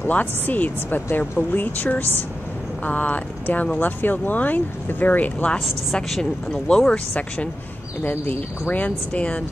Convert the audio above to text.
Lots of seats, but they're bleachers down the left field line, the very last section on the lower section, and then the grandstand.